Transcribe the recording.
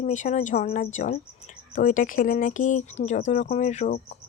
মেশানো ঝর্ণার জল। তো এটা খেলে নাকি যত রকমের রোগ।